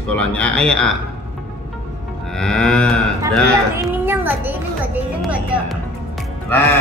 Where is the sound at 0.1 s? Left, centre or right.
Centre.